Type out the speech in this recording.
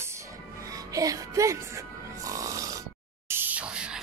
Have been.